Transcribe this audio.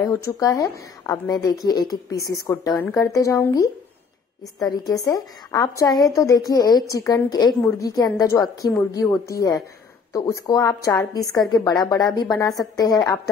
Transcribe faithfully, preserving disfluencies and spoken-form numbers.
हो चुका है। अब मैं देखिए एक एक पीसीस को टर्न करते जाऊंगी इस तरीके से। आप चाहे तो देखिए एक चिकन एक मुर्गी के अंदर जो अक्खी मुर्गी होती है तो उसको आप चार पीस करके बड़ा बड़ा भी बना सकते हैं। आप।